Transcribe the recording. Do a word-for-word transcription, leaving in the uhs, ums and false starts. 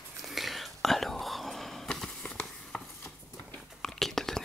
Alors, qui t'a donné